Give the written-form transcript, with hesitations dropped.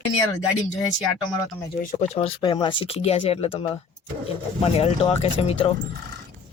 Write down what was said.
યાર ગાડીમાં જોઈએ છીએ આટો મારવા. તમે જોઈ શકો છો, હર્ષભાઈ હમણાં શીખી ગયા છે, એટલે તમે એના પપ્પાની અલ્ટો હાકે છે મિત્રો.